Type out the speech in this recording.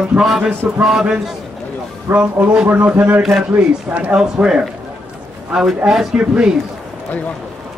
Province to province, from all over North America at least, and elsewhere. I would ask you please.